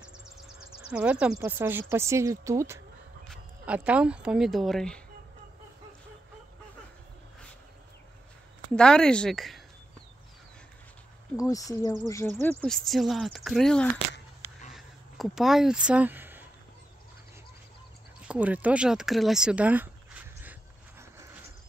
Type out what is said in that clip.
В этом посажу, посею тут, а там помидоры. Да, Рыжик? Гуси я уже выпустила, открыла. Купаются. Куры тоже открыла сюда.